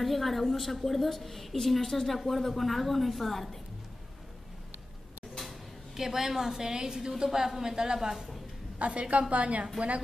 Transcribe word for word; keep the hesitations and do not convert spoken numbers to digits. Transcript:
Llegar a unos acuerdos y si no estás de acuerdo con algo, no enfadarte. ¿Qué podemos hacer en el instituto para fomentar la paz? Hacer campañas, buena.